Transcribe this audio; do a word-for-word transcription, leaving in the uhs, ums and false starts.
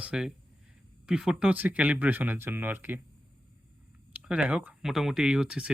আছে। পি ফোরটা হচ্ছে ক্যালিব্রেশনের জন্য আর কি। তো যাই হোক, মোটামুটি এই হচ্ছে।